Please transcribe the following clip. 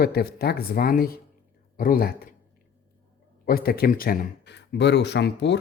В так званий рулет. Ось таким чином. Беру шампур.